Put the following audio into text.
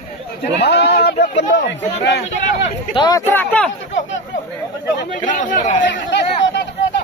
Hadap kendom. Ta, trak ta.